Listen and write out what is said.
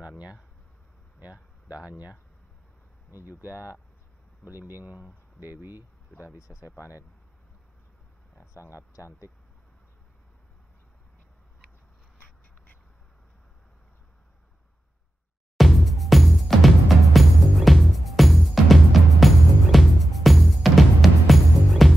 Sebenarnya ya, dahannya. Ini juga belimbing dewi sudah bisa saya panen ya, sangat cantik.